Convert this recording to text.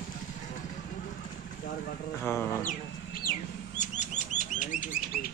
हाँ।